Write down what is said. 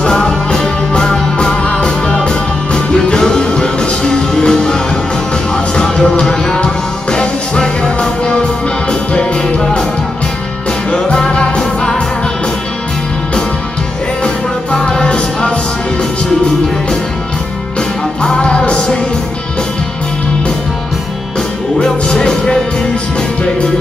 I made my mind up, you're going to be mine. I tell you right now, every trick in the book now, baby, that I can find. Everybody's hustling to be a part of the scene. We'll take it easy, baby.